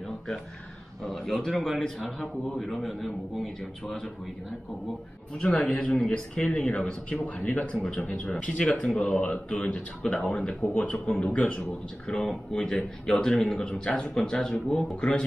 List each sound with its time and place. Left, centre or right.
1.0 s a man's voice: centre
5.4 s speech: centre
8.0 s speech: left